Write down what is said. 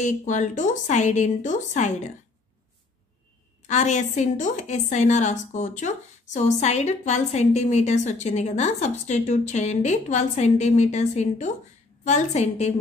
Equal to side into side or S into S అయినా రాసుకోవచ్చు. So side 12 centimetres వచ్చింది కదా, సబ్స్టిట్యూట్ చేయండి. 12 centimeters into 12 centimeters.